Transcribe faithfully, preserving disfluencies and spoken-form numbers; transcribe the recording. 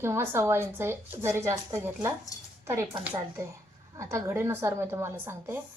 किंवा सव्वा इंच जरी जास्त घेतला तरी पण चालते. आता घडीनुसार मी तुम्हाला सांगते.